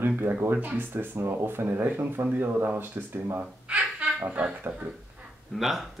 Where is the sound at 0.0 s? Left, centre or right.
Right.